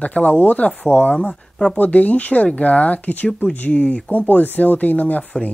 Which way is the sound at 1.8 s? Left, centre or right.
Left.